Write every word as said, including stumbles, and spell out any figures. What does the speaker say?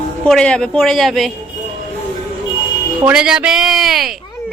পড়ে যাবে, পড়ে যাবে, পড়ে যাবে।